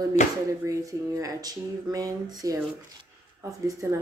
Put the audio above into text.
We'll be celebrating your achievements, yeah, of this 10.